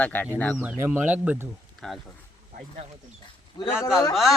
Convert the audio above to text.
કાઢી નાખું. મને મળે જ બધું. હા. પૂરો કરો.